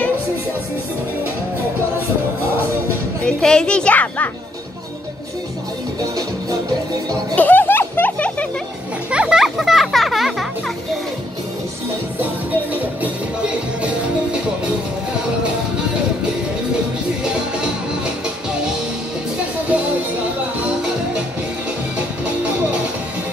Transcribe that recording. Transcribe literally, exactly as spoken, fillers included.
Três e jabá.